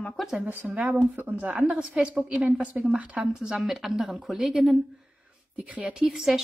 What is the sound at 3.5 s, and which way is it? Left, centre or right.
Speech, centre.